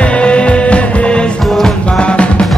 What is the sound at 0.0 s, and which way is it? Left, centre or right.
Music, left.